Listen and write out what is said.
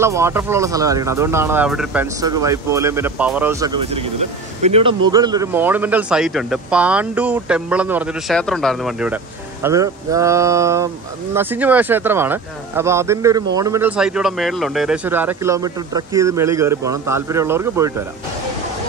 Waterfall ഉള്ള സ്ഥലമായിരിക്കണം. അതുകൊണ്ടാണ് അവിടെ ഒരു പെൻസൊക്കെ വൈപ്പ് പോലെയും പിന്നെ പവർ ഹൗസ് ഒക്കെ വെച്ചിരിക്കുന്നത്. പിന്നെ ഇവിടെ മുകളിൽ ഒരു മോണുമെന്റൽ സൈറ്റ് ഉണ്ട്. പാണ്ഡു ടെമ്പിൾ എന്ന് പറഞ്ഞൊരു ക്ഷേത്രം ഉണ്ടായിരുന്നു പണ്ട് ഇവിടെ. അത് നശിഞ്ഞു പോയ ക്ഷേത്രമാണ്. അപ്പൊ അതിന്റെ ഒരു മോണുമെന്റൽ സൈറ്റ് ഇവിടെ മേളിലുണ്ട്. ഏകദേശം ഒരു അര കിലോമീറ്റർ ട്രക്ക് ചെയ്ത് മേളിൽ കയറി പോകണം. താല്പര്യമുള്ളവർക്ക് പോയിട്ട് വരാം.